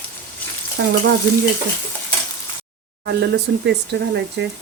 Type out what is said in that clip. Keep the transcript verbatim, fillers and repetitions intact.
चांगलं भाजून घ्यायचं. आलं लसूण पेस्ट घालायचे.